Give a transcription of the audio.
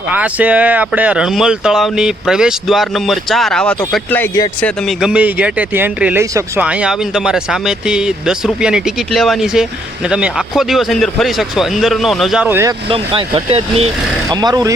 આ છે આપણે રણમલ તળાવની પ્રવેશ દ્વાર નંબર 4. આવા તો કેટલાય ગેટ છે, તમે ગમે એ ગેટેથી એન્ટ્રી લઈ શકશો. અહીંયા આવીને તમારે સામેથી 10 રૂપિયાની ટિકિટ લેવાની છે અને તમે આખો દિવસ અંદર ફરી શકશો. અંદરનો નજારો એકદમ કાંઈ ઘટે જ નહીં. અમારું.